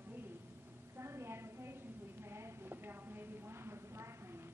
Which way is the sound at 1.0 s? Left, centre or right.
Right.